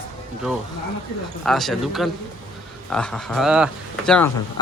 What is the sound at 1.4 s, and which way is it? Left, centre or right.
Speech, centre.